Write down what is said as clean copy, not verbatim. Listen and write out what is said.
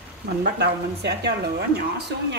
Mình bắt đầu mình sẽ cho lửa nhỏ xuống nha.